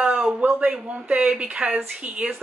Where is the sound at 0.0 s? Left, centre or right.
Centre.